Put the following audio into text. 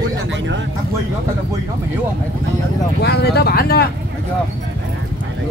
Này nữa. Thằng Quy nó, thằng Quy nó mày hiểu không? Qua đây tới bản đó. Mày chưa?